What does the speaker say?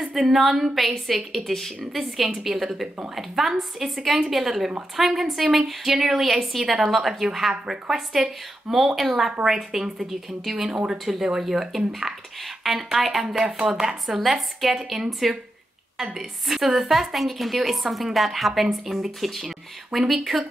Is the non-basic edition. This is going to be a little bit more advanced. It's going to be a little bit more time consuming. Generally, I see that a lot of you have requested more elaborate things that you can do in order to lower your impact. And I am there for that. So let's get into this. So the first thing you can do is something that happens in the kitchen. When we cook,